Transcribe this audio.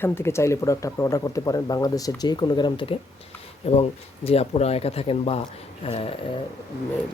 এখান থেকে চাইলে প্রোডাক্ট আপনি অর্ডার করতে পারেন বাংলাদেশের যে কোনো গ্রাম থেকে। এবং যে আপুরা একা থাকেন বা